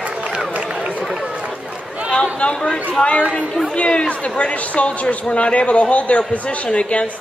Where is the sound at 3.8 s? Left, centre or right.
Left.